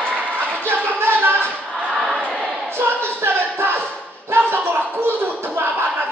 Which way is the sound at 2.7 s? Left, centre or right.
Right.